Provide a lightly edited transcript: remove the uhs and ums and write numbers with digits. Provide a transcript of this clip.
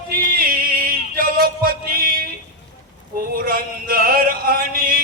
जलपती पुरंदर आणि.